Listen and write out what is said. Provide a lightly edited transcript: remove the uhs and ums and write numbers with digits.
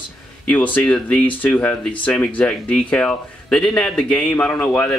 You will see that these two have the same exact decal. They didn't add the game. I don't know why they